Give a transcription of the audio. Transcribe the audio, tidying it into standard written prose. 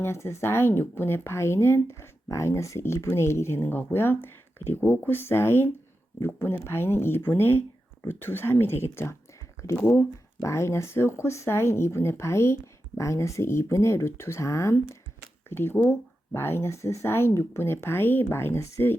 마이너스 사인 6분의 파이는 마이너스 2분의 1이 되는 거고요. 그리고 코사인 6분의 파이는 2분의 루트 3이 되겠죠. 그리고 마이너스 코사인 2분의 파이 마이너스 2분의 루트 3, 그리고 마이너스 사인 6분의 파이 마이너스.